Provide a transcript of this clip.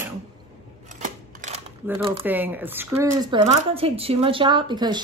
Little thing of screws, but I'm not gonna take too much out because